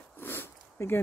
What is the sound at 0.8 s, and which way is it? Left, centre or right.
Speech, left.